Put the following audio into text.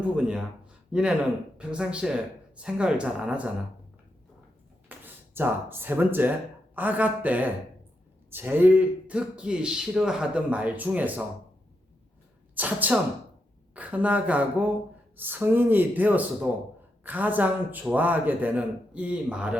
부분이야. 니네는 평상시에 생각을 잘 안 하잖아. 자, 세 번째, 아가 때 제일 듣기 싫어하던 말 중에서 차츰 커나가고 성인이 되었어도 가장 좋아하게 되는 이 말은.